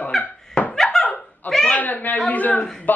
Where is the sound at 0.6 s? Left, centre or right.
Left.